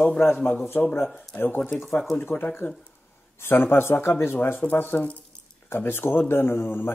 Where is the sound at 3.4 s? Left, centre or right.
Left.